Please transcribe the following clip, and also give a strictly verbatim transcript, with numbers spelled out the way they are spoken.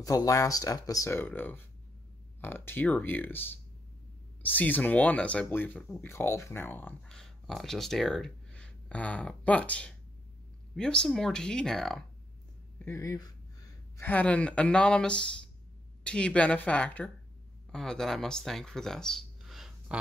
The last episode of uh, Tea Reviews, Season one, as I believe it will be called from now on, uh, just aired. Uh, but we have some more tea now. We've had an anonymous tea benefactor uh, that I must thank for this.